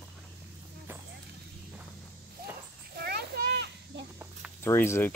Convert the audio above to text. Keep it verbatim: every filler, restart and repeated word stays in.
Three zucchini.